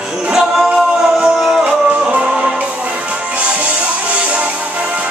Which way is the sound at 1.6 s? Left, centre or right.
Right.